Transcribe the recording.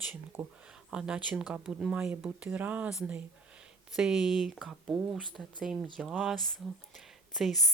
Начинку. А начинка має бути разною. Це і капуста, це і м'ясо, це і